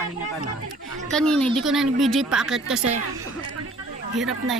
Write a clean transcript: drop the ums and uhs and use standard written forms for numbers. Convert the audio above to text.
Kanina, hindi ko na nag-video paakyat kasi hirap na.